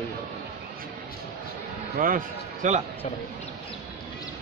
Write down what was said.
बस. चला. चला.